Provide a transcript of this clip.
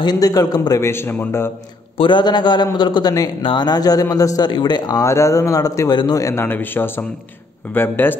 ഹിന്ദുക്കൾക്കും പ്രവേശനമുണ്ട്. പുരാതന കാലം മുതൽക്കു തന്നെ നാനാജാതി മതസ്ഥർ ഇവിടെ ആരാധന നടത്തി വരുന്നു എന്നാണ് വിശ്വാസം. Web desk.